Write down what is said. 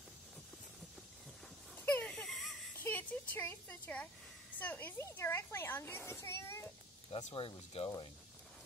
Can't you trace the track? So is he directly under the tree root? That's where he was going.